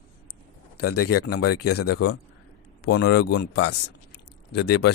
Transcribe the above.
তাহলে দেখি এক নম্বরে কী আছে। দেখো 15 গুণ 5, যদি এ পাশে।